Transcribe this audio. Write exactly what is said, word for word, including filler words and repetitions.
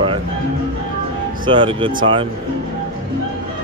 Right. Still had a good time.